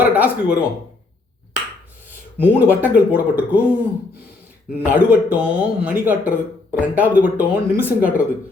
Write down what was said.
Task வருவோம். 3 வட்டங்கள் போடப்பட்டிருக்கும். நடுவட்டம் மணி காட்டுறது, ரெண்டாவது வட்டம் நிமிஷம் காட்டுறது.